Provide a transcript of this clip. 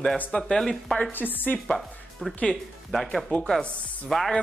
Desta tela e participa, porque daqui a pouco as vagas